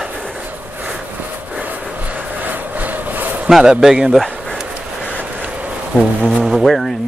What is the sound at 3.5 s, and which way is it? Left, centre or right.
Speech, centre.